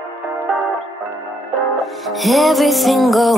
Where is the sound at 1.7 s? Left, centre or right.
Centre.